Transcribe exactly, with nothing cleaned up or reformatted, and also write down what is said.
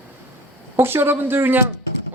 혹시 여러분들 그냥.